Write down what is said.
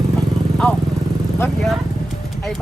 เอ้า มาเพียบ